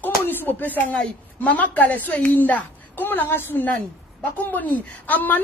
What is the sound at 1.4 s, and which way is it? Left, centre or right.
A woman's voice, left.